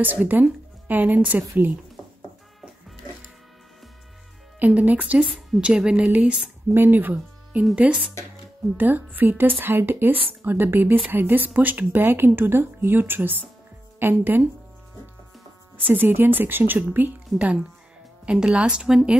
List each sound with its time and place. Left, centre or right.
0.0 s speech: right
4.6 s a woman's voice: right
6.7 s a woman's voice: right
15.8 s a woman's voice: right
18.2 s a woman's voice: centre